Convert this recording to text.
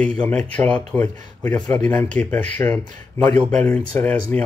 Végig a meccs alatt, hogy a Fradi nem képes nagyobb előnyt szerezni.